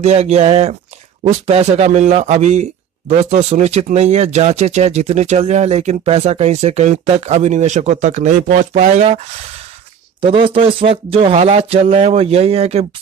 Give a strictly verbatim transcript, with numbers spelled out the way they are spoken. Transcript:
दिया गया है, उस पैसे का मिलना अभी दोस्तों सुनिश्चित नहीं है। जांचें चाहे जितनी चल जाए, लेकिन पैसा कहीं से कहीं तक अभी निवेशकों तक नहीं पहुंच पाएगा। तो दोस्तों इस वक्त जो हालात चल रहे हैं वो यही है कि।